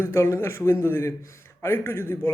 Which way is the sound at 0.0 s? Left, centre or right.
Left.